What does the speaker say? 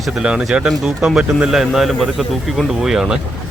ാണ്. ചേട്ടൻ തൂക്കാൻ പറ്റുന്നില്ല, എന്നാലും പതുക്കെ തൂക്കിക്കൊണ്ട് പോവുകയാണ്.